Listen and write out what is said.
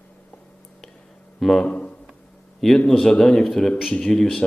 Ma jedno zadanie, które przydzielił sam.